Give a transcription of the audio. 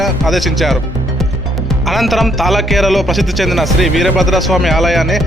ఆదేశించారు. అనంతరం తాళకేరలో ప్రసిద్ధి చెందిన శ్రీ వీరభద్రస్వామి ఆలయాన్ని